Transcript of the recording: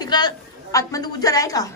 तिकडं आतमध्ये उजेड आहे का?